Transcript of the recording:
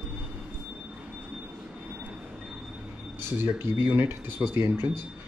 This is your TV unit. This was the entrance.